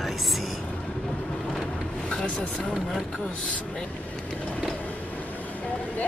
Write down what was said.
I see. Casa San Marcos.